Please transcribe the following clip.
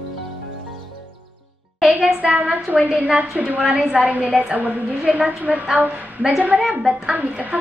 Hey guys፣ ደህና ናችሁ ወይ? እንዴት ናችሁ? ዲቦራ ነኝ። ዛሬም ሌላ የፀጉር ቪዲዮ ይዤላችሁ መጣሁ። መጀመሪያ በጣም ይቅርታ።